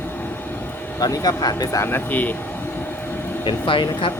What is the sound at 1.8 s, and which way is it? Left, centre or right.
Speech, left.